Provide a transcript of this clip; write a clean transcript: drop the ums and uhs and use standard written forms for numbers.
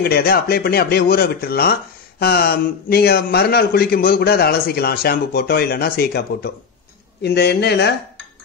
கிடையாது. அப்ளை பண்ணி அப்படியே ஊற விட்டுடலாம். நீங்கள் மறுநாள் குளிக்கும்போது கூட அதை அலசிக்கலாம், ஷாம்பு போட்டோ இல்லைன்னா சீக்கா போட்டோ. இந்த எண்ணெயில்.